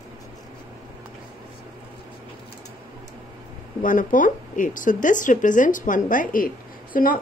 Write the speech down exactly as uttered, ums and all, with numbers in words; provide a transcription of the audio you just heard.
one upon eight. So this represents one by eight. So now